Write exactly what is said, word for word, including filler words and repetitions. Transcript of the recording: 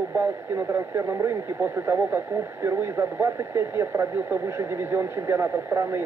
Балтики на трансферном рынке после того, как клуб впервые за двадцать пять лет пробился в высший дивизион чемпионата страны.